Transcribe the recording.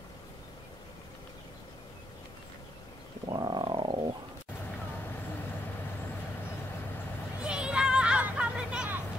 Wow.